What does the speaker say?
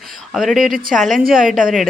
അവരുടെ ഒരു ചലഞ്ചായിട്ട് അവർ.